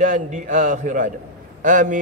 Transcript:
Dan di akhirat. Amin.